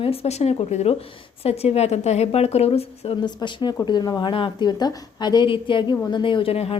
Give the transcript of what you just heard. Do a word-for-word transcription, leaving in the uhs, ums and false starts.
ಸ್ಪಷ್ಟನೆ ಕೊಟ್ಟಿದ್ದರು. ಸಚಿವೆ ಆದಂಥ ಹೆಬ್ಬಾಳ್ಕರ್ ಅವರು ಒಂದು ಸ್ಪಷ್ಟನೆ ಕೊಟ್ಟಿದ್ದರು, ನಾವು ಹಣ ಹಾಕ್ತೀವಿ ಅಂತ. ಅದೇ ರೀತಿಯಾಗಿ ಒಂದೊಂದೇ ಯೋಜನೆ ಹಣ.